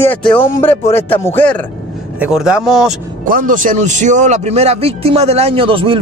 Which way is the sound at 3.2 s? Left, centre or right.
Right.